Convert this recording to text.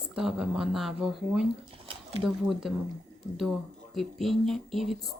Ставимо на вогонь, доводимо до кипіння і відставимо.